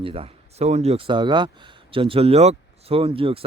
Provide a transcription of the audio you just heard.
서원주 역사가 전철역 서원주 역사.